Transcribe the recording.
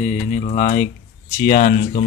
Ini like cyan.